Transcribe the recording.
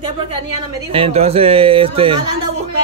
Porque la niña no me dijo. Entonces,